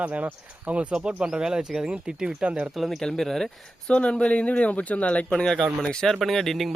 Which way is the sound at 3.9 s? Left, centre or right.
Left.